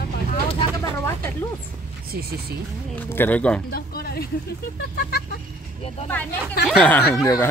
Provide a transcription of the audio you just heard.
Ah, o sea que me robaste luz. Sí, sí, sí. Qué rico. $2.